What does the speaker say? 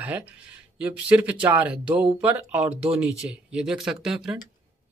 है, ये सिर्फ 4 है, 2 ऊपर और 2 नीचे। ये देख सकते हैं फ्रेंड।